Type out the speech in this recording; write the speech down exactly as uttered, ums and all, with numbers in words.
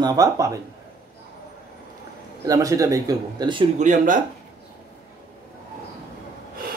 মুনাফা পাবেন? তাহলে আমরা সেটা বের করবো। তাহলে শুরু করি আমরা।